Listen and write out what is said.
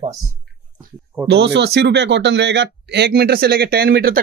पास 280 रुपया कॉटन रहेगा, 1 मीटर से लेकर 10 मीटर तक।